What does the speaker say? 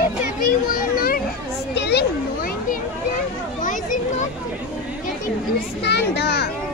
If everyone are still ignoring him, why is it not getting to stand up?